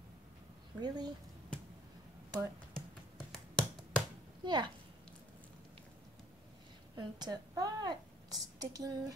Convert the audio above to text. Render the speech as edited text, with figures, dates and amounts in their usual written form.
Really? But yeah. And to sticking.